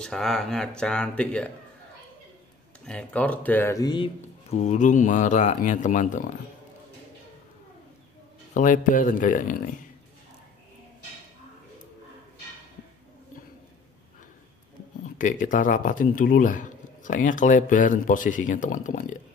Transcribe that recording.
Sangat cantik ya. Ekor dari burung meraknya teman-teman. Kelebaran kayaknya nih. Oke, kita rapatin dulu lah. Kayaknya kelebaran posisinya teman-teman ya.